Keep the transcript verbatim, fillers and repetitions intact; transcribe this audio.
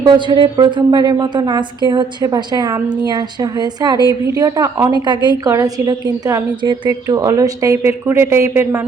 বছরে প্রথমবারের মতন আজকে হচ্ছে বাসায় আম নিয়ে আসা হয়েছে। আর এই ভিডিওটা অনেক আগেই করা ছিল, কিন্তু আমি যেহেতু একটু অলস টাইপের, কুড়ে টাইপের মানুষ।